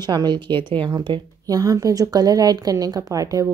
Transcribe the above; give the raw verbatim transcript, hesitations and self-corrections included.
शामिल किए थे। यहाँ पे यहाँ पे जो कलर ऐड करने का पार्ट है वो।